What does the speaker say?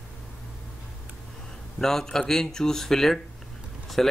Now again choose fillet, select.